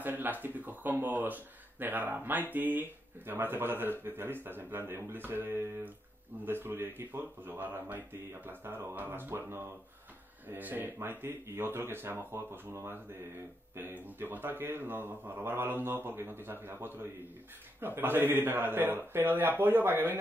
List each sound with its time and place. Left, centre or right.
0.0 s a sound: right
1.0 s speech: right
10.6 s speech: right